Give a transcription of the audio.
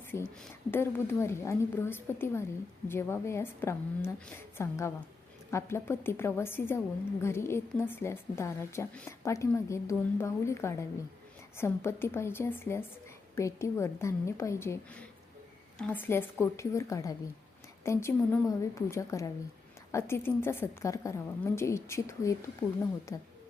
दर बुधवारी आणि बृहस्पतिवारी जेवावयास ब्राह्मण सांगावा. आपला पती प्रवासी जाऊन घरी येत नसल्यास दाराच्या पाठीमागे दोन बाहुली काढावी. संपत्ती पाहिजे असल्यास पेटीवर, धान्य पाहिजे असल्यास कोठीवर काढावी. त्यांची मनोभावे पूजा करावी. अतिथींचा सत्कार करावा, म्हणजे इच्छित हेतू पूर्ण होतात.